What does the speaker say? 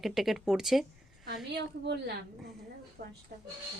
ট্যাকেট পড়ছে। আমি ওকে বললাম 5টা।